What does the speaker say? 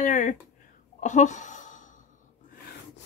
Oh.